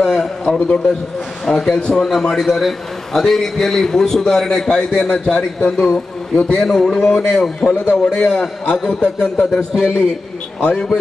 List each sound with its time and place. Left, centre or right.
0.0 s a sound: centre
1.4 s a man's voice: centre
2.0 s a man's voice: centre